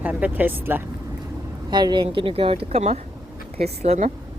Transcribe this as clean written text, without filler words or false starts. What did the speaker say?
Pembe Tesla. Her rengini gördük ama Tesla'nın.